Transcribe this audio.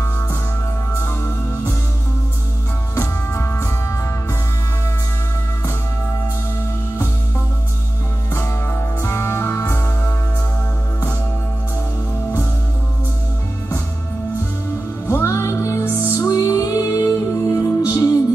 Wine is sweet and gin.